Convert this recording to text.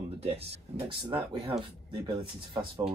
the disc. And next to that we have the ability to fast forward.